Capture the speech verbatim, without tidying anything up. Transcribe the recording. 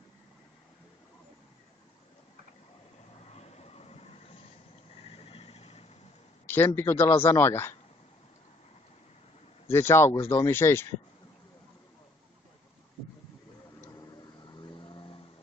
Campingul de la Zanoaga, zece august două mii șaisprezece.